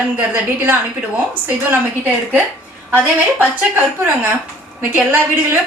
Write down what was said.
டீட்டெயிலாக அனுப்பிடுவோம். ஸோ இதுவும் நம்ம கிட்ட இருக்கு. அதே மாதிரி பச்சை கற்பூரங்க. இன்னைக்கு எல்லா வீடுகளுமே.